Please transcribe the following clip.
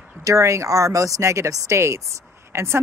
during our most negative states. And